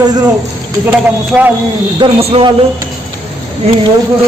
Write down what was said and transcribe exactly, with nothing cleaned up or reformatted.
ఐదులో ఇక్కడ ఒక ముసలా ఈ ఇద్దరు ముసలి వాళ్ళు, ఈ యువకుడు.